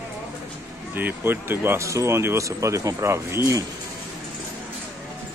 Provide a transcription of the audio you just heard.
De Porto Iguaçu, onde você pode comprar vinho.